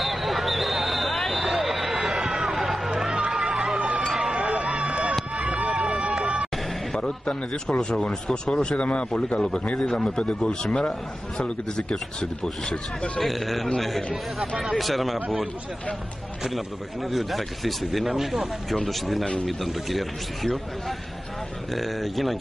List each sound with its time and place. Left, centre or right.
0.0 s vehicle: centre
3.3 s crowd: centre
4.2 s a sound: right
5.4 s run: right
6.2 s music: right
7.0 s a man's voice: centre
8.6 s a man's voice: left
9.8 s a man's voice: centre
13.2 s speech: centre
16.4 s speech: centre
21.7 s speech: centre